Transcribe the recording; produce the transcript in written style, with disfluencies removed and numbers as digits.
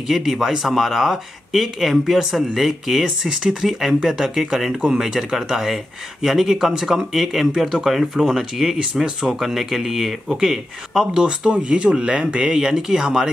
ये डिवाइस हमारा 1 एम्पियर से लेके 63 एम्पियर तक के करंट को मेजर करता है, यानी कि कम से कम 1 एम्पियर तो करंट फ्लो होना चाहिए इसमें शो करने के लिए। ओके, अब दोस्तों ये जो लैंप है यानी कि हमारे